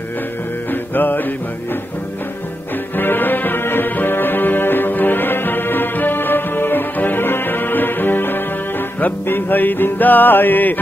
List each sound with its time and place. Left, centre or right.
0.7 s music: left
3.0 s music: left